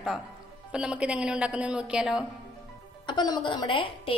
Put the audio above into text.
കേട്ടോ. അപ്പം നമുക്കിതെങ്ങനെ ഉണ്ടാക്കുന്നത് നോക്കിയാലോ. അപ്പം നമുക്ക് നമ്മുടെ